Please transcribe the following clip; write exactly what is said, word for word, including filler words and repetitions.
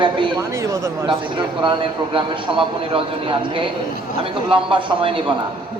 পানির বোতল মারছে। তাফসিরুল কোরআনের প্রোগ্রামের সমাপনী রজনী আজকে। আমি খুব লম্বা সময় নিব না।